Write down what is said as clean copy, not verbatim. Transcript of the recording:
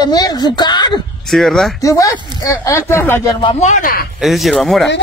Mira su cara. Sí, ¿verdad? Sí, pues, esta es la hierbamora. Esa es hierbamora.